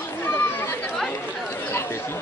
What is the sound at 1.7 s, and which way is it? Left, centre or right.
Chatter, left.